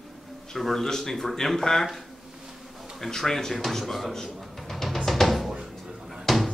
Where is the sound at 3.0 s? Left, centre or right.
Centre.